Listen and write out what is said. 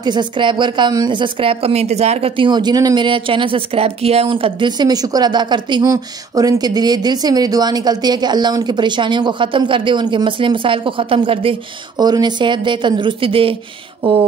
के सब्सक्राइब का मैं इंतज़ार करती हूँ। जिन्होंने मेरा चैनल सब्सक्राइब किया है उनका दिल से मैं शुक्र अदा करती हूँ और उनके लिए दिल से मेरी दुआ निकलती है कि अल्लाह उनकी परेशानियों को ख़त्म कर दे, उनके मसले मसाइल को ख़त्म कर दे और उन्हें सेहत दे, तंदुरुस्ती दे। और।